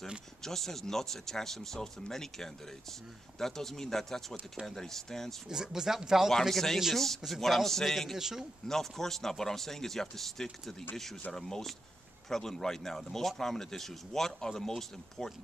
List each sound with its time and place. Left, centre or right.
0.4 s speech: centre
5.5 s speech: centre
6.5 s speech: centre
8.2 s speech: centre
8.6 s speech: centre